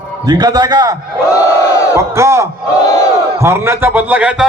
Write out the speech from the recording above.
जिंकायचा आहे का? पक्का? हरण्याचा बदला घ्यायचा.